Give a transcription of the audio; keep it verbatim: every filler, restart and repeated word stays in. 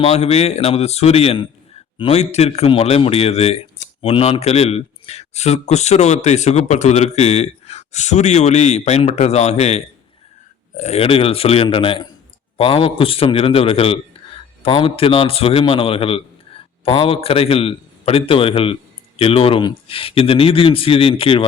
ஆகவே நமது சூரியன் நோய் தீர்க்கும் வல்லமையுடையது. முன்னாட்களில் சு குஷ்டரோகத்தை சுகப்படுத்துவதற்கு சூரிய ஒளி பயன்பட்டதாக ஏடுகள் சொல்கின்றன. பாவ குஷ்டம் இருந்தவர்கள், பாவத்தினால் சுகமானவர்கள், பாவக்கறைகள் படித்தவர்கள் எல்லோரும் இந்த நீதியின் சூரியன் கீழ்.